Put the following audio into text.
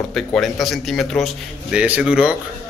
Corté 40 centímetros de ese Durock.